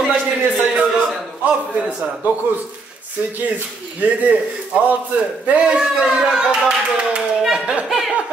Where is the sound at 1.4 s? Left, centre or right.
Right.